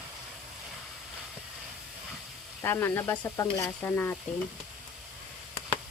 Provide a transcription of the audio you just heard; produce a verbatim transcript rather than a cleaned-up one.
Tama na ba sa panglasa natin?